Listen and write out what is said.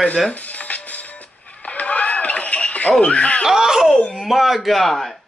Right there. Oh, oh my God.